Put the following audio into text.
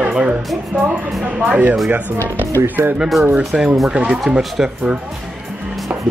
Learn. Yeah, we got some. We said, remember we were saying we weren't going to get too much stuff for the